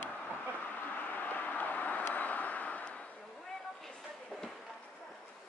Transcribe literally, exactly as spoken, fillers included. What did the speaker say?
上の喫茶店が一番。